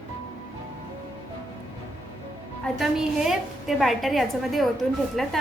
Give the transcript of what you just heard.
आता मी हे ते बॅटर याच्यामध्ये ओतून घेतलं.